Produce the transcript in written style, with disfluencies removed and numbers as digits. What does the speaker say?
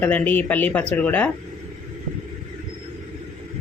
ఉంటుందండి ఈ పల్లీ పచ్చడి కూడా.